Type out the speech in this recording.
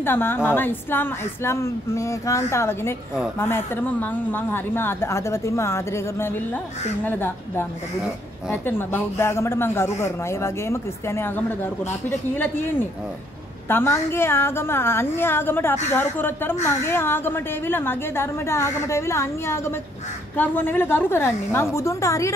තමා මම ඉස්ලාම් මේ කාන්තාව කෙනෙක්. මම ඇත්තටම මං හරිම හදවතින්ම ආදරය කරන ඇවිල්ලා සිංහල දාමට බුදු ඇත්තටම බෞද්ධ ආගමට මං ගරු කරනවා. ඒ වගේම ක්‍රිස්තියානි ආගමට ගරු කරනවා. අපිට කියලා තියෙන්නේ තමන්ගේ ආගම අන්‍ය ආගමට අපි ගරු කරොත් තරම් මගේ ආගමට ඇවිල්ලා මගේ ධර්මයට ආගමට ඇවිල්ලා අන්‍ය ආගම කරුවන් ඇවිල්ලා ගරු කරන්නේ. මං බුදුන්ට හරියට.